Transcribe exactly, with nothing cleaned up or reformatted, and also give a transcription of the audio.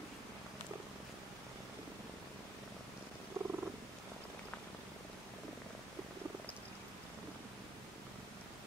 (no speech)